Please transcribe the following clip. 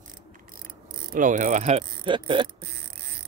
Lùi hả bà?